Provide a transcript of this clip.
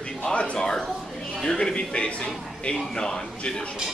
The odds are you're going to be facing a non-judicial.